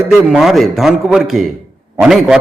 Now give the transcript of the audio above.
দেব মহাদেব ধনকুবেরকে অনেক।